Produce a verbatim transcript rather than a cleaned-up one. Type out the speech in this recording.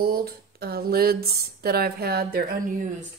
Old uh, lids that I've had, they're unused.